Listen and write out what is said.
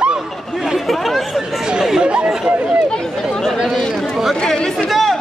Ok, messieurs, dames.